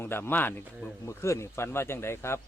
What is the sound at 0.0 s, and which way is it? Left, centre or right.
Speech, centre.